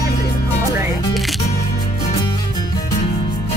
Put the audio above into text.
All right.